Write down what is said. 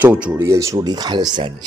咒诅了耶稣离开了神。